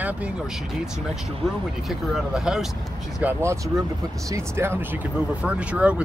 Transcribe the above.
Camping or she needs some extra room when you kick her out of the house, she's got lots of room to put the seats down and she can move her furniture out.